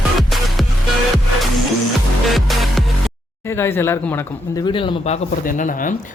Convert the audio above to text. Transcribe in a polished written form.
Hey guys, எல்லாருக்கும் வணக்கம். இந்த வீடியோவில் நம்ம பார்க்க போகிறது என்னென்னா,